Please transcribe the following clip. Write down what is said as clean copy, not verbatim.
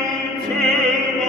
(no speech)